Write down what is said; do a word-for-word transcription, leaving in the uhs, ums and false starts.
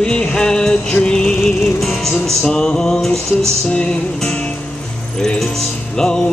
We had dreams and songs to sing. It's lonely.